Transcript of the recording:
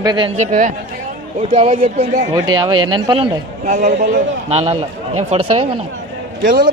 ఎంత చెప్పేవే? 1.50 చెప్పిందా? 1.50. ఎన్ని పళ్ళు ఉన్నాయి? 4 పళ్ళు. 4 4. ఏం పొడసవే మన పిల్లలు.